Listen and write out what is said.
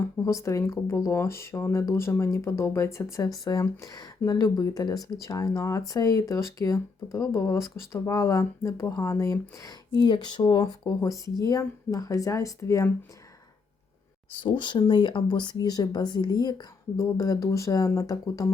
Гостренько було, що не дуже мені подобається, це все на любителя, звичайно. А цей трошки попробувала, скуштувала, непоганий. І якщо в когось є на хазяйстві сушений або свіжий базилік, добре дуже на таку.